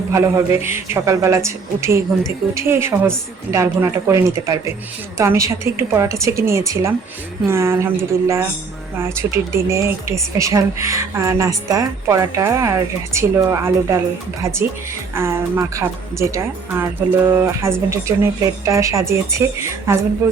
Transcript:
ভালো হবে। সকালবেলা উঠেই, ঘুম থেকে উঠে সহজ ডাল ভুনাটা করে নিতে পারবে। তো আমি সাথে একটু পরোটা ছেঁকে নিয়েছিলাম। আলহামদুলিল্লাহ, ছুটির দিনে একটু স্পেশাল নাস্তা পরোটা, আর ছিল আলু ডাল ভাজি আর মাখা যেটা। আর হলো হাজব্যান্ডের জন্য প্লেটটা সাজিয়েছি। হাজব্যান্ড।